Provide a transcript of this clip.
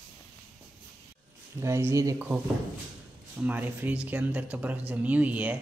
Guys ये देखो, हमारे फ्रिज के अंदर तो बर्फ़ जमी हुई है।